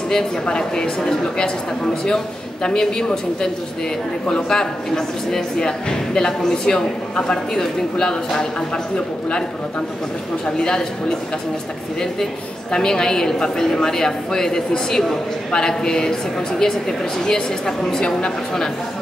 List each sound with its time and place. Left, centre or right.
0.1 s speech: centre
10.4 s speech: centre
12.7 s speech: centre